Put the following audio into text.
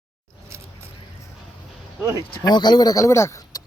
হ্যাঁ, কালুকে ডাক, কালুকে ডাক।